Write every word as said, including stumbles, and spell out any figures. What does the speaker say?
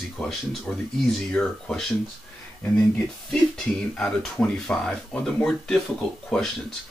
Questions or the easier questions, and then get fifteen out of twenty-five on the more difficult questions.